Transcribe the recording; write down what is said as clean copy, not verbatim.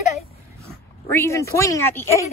We're even pointing at the egg.